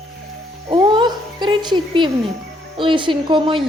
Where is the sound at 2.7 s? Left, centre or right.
Centre.